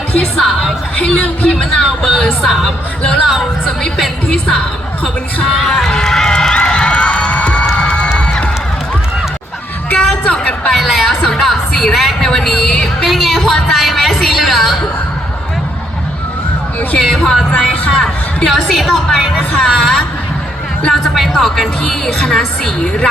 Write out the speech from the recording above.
ที่ 3 ให้เลือกพี่มะนาวเบอร์ 3 แล้วเราจะไม่เป็นที่ 3 ขอบคุณค่ะ ก็จบกันไปแล้วสำหรับสีแรกในวันนี้ เป็นไงพอใจไหมสีเหลือง โอเคพอใจค่ะ เดี๋ยวสีต่อไปนะคะ เราจะไปต่อกันที่คณะสี